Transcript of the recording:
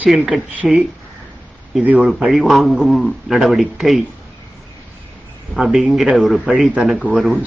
அரசியல் கட்சி இது ஒரு பழிவாங்கும் நடவடிக்கை அப்படிங்கிற ஒரு பழி தனக்கு வரும்.